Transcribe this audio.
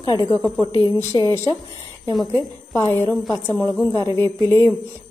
കടുകൊക്കെ പൊട്ടിയതിന് ശേഷം നമുക്ക് പയറും പച്ചമുളകും കറിവേപ്പിലയും.